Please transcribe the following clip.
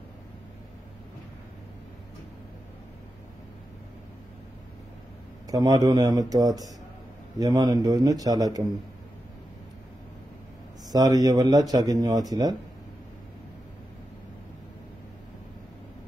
ከማዶ ነው ያመጣኋት፣ የማን እንደሆነች አላቅም። ሳር እየበላች አገኘኋት ይላል።